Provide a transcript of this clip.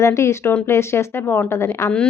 లేదంటే ఈ stone place చేస్తే బాగుంటుందని.